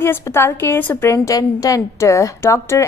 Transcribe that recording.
अस्पताल के superintendent doctor.